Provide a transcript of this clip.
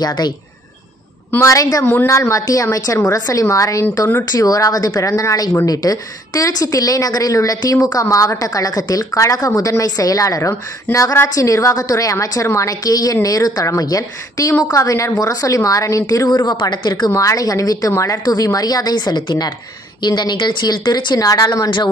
மரியாதை. மறைந்த முன்னாள் மத்திய அமைச்சர் முரசொலி மாறனின் 91வது பிறந்தநாளை முன்னிட்டு திருச்சி தில்லைநகரில் உள்ள திமுக மாவட்ட கழகத்தில் கழக முதன்மை செயலாளரும் நகராட்சி நிர்வாகத்துறை அமைச்சருமான KN Nehru தலைமையில் திமுகவினர் முரசொலி மாறனின் திருவுருவ படத்திற்கு மாலை அணிவித்து மலர் தூவி மரியாதை செலுத்தினர். இந்த நிகழ்ச்சியில் திருச்சி நாடாளுமன்ற